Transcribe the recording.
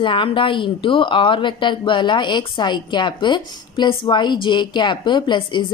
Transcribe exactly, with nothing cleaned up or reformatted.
Lambda into R வெக்டருக்கு பதிலாக x i cap plus y j cap plus.